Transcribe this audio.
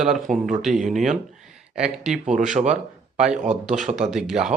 জেলার 15টি ইউনিয়ন, একটি পৌরসভার প্রায় অর্ধশতাধিক গ্রাহক।